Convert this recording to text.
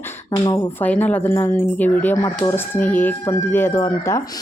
ನಾನು ಫೈನಲ್ ಅದನ್ನು ನಿಮಗೆ ವಿಡಿಯೋ ಮಾಡಿ ತೋರಿಸ್ತೀನಿ ಹೇಗೆ ಬಂದಿದೆ ಅದು ಅಂತ.